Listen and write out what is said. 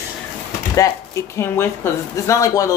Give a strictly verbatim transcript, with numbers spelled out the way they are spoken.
that it came with, because it's not like one of those.